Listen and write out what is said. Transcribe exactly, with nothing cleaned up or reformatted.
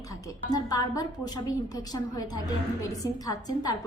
থাকে। আপনার বারবার প্রস্রাবে ইনফেকশন হয়ে থাকে, আপনি মেডিসিন খাচ্ছেন, তারপর।